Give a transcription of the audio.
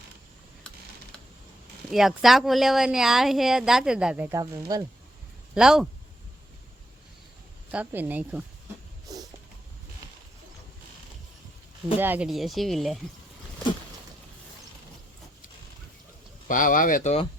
એક સાકુ લેવાની આ હે, દાંતે દાંતે કાપે. બોલ, લાવ, કાપી નાખ્યું. જાગડીએ સીવી લે. ભાવ આવે તો.